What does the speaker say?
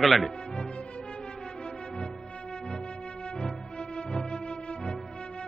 వెళ్ళండి.